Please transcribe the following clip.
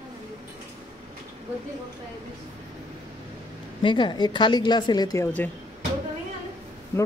બધી વખતે. મેઘા, એક ખાલી ગ્લાસે લેતી આવજે. લોટો નહીં હાલે.